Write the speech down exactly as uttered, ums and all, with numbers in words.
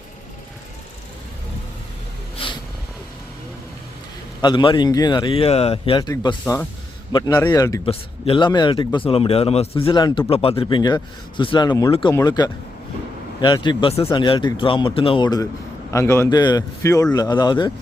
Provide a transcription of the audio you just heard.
அது மாதிரி இங்கேயும் நிறைய எலக்ட்ரிக் பஸ் தான். பட் நிறைய எலக்ட்ரிக் பஸ், எல்லாமே எலக்ட்ரிக் பஸ் சொல்ல முடியாது. நம்ம சுவிட்சர்லாந்து ட்ரிப்பில் பார்த்துருப்பீங்க. சுவிட்சர்லாந்து முழுக்க முழுக்க electric buses and electric tram மட்டும்தான் ஓடுது. அங்கே வந்து ஃபியூல், அதாவது.